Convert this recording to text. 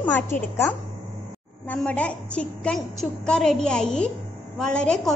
മാറ്റിയെടുക്കാം. നമ്മുടെ ചിക്കൻ ചുക്ക റെഡിയായി. വളരെ